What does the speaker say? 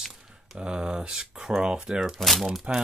Craft aeroplane £1.